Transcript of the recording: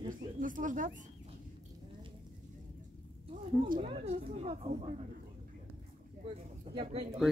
Наслаждаться.